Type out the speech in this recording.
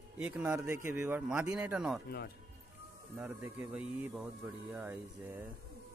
एक नर देखे व्यूअर, मादी नहीं तो नर? नर। नर देखे भाई, बहुत बढ़िया आइज है।